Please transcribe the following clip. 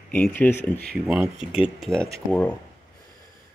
Anxious, and she wants to get to that squirrel.